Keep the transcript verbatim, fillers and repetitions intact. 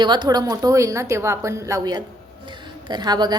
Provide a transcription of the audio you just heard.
जेव्हा थोडं मोठं होईल ना तेव्हा आपण लावूयात. तर हा बघा.